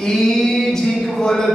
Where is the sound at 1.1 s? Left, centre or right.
Centre.